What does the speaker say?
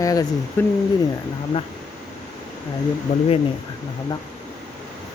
ก็สิขึ้นอยู่นี่นะครับนะ อยู่บริเวณนี้นะครับเนาะ